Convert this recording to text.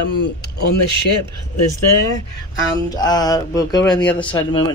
on this ship. There's there, and we'll go around the other side in a moment.